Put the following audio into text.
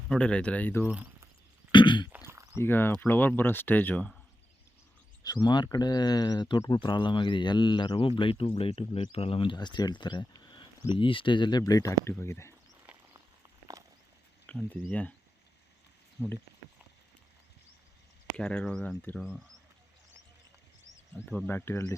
ನೋಡಿ ರೈತರೆ, ಇದು ಈಗ ಫ್ಲವರ್ ಬರೋ ಸ್ಟೇಜು. ಸುಮಾರು ಕಡೆ ತೋಟಗಳು ಪ್ರಾಬ್ಲಮ್ ಆಗಿದೆ. ಎಲ್ಲರಿಗೂ blight blight blight problem ಜಾಸ್ತಿ ಹೇಳ್ತಾರೆ. ನೋಡಿ, ಈ ಸ್ಟೇಜಲ್ಲೇ ಬ್ಲೈಟ್ ಆ್ಯಕ್ಟಿವ್ ಆಗಿದೆ, ಕಾಣ್ತಿದೆಯಾ ನೋಡಿ. ಕ್ಯಾರೆ ರೋಗ ಅಂತಿರೋ ಅಥವಾ ಬ್ಯಾಕ್ಟೀರಿಯಲ್.